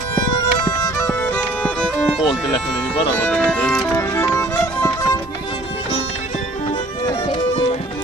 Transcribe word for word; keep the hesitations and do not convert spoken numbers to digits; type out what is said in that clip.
Pool telefoni juba ära kadunud, jah.